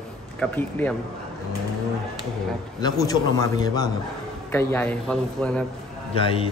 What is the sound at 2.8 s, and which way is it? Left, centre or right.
A man's voice, centre.